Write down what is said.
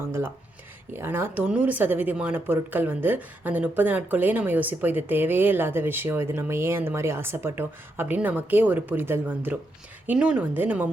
வாங்கலாம். ஆனால் 90% பொருட்கள் வந்து அந்த 30 நாட்குள்ளேயே நம்ம யோசிப்போம், இது தேவையே இல்லாத விஷயம், இது நம்ம ஏன் அந்த மாதிரி ஆசைப்பட்டோம் அப்படின்னு நமக்கே ஒரு புரிதல் வந்துடும். இன்னொன்று வந்து நம்ம.